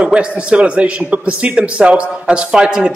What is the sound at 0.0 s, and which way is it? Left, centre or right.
A man's voice, right.